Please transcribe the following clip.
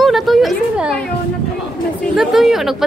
Natuyo sila. Natuyo.